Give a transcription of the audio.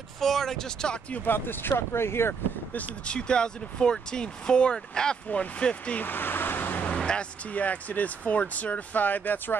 Ford, I just talked to you about this truck right here. This is the 2014 Ford F-150 STX. It is Ford certified. That's right.